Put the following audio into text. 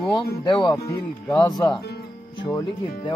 Von dewa pîl Gaz a, Çolîg id.